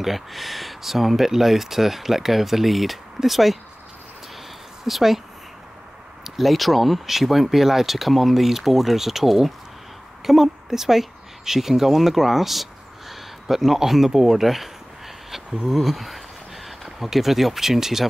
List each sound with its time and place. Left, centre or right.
0.0 s speech: centre
4.8 s speech: centre
6.2 s speech: centre
15.3 s speech: centre
15.7 s speech: centre